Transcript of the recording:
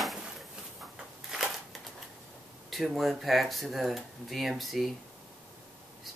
Two more packs of the VMC.